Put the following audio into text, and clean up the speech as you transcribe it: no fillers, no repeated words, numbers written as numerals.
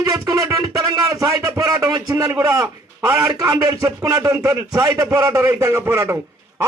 చేసుకున్నటువంటి తెలంగాణ సాయుధ పోరాటం వచ్చిందని కూడా ఆనాడు కామ్రేడ్ చెప్పుకున్నటువంటి సాయుధ పోరాటం, రైతాంగ పోరాటం.